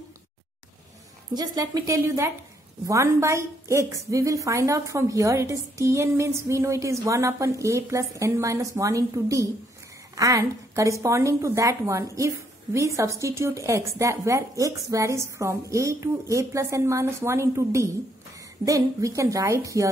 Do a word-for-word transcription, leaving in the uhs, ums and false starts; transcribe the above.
Just let me tell you that one by x we will find out from here. It is T N means we know it is one upon a plus n minus one into d, and corresponding to that one, if we substitute x, that where x varies from a to a plus n minus one into d, then we can write here.